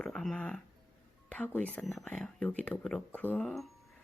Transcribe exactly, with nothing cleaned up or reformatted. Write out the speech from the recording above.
아마 타고 있었나 봐요. 여기도 그렇고.